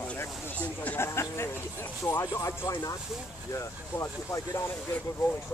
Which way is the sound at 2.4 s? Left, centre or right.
Left.